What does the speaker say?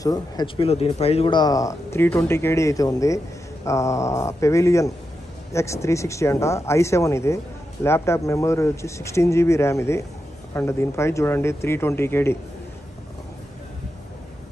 హెచ్పిలో దీని ప్రైస్ కూడా 320 KD అయితే ఉంది. పెవిలియన్ X360 అంట, i7 ఇది. ల్యాప్టాప్ మెమరీ వచ్చి 16 GB RAM ఇది. అండ్ దీని ప్రైస్ చూడండి 320 KD.